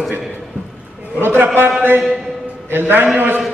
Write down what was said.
Por otra parte, el daño es